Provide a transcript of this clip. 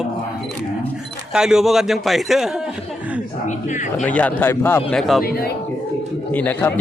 ถ่ายรูปมากันยังไปเด้อ ขออนุญาตถ่ายภาพนะครับ นี่นะครับ